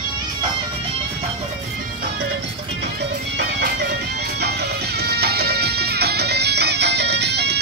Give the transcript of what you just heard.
(no speech)